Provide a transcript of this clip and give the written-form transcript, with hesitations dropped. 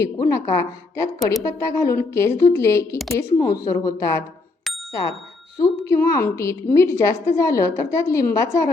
फेकू नका. त्यात कढीपत्ता घालून केस धुतले की केस मऊसर होतात. 7. सूप किंवा आमटीत मीठ जास्त झालं तर त्यात लिंबाचा रस.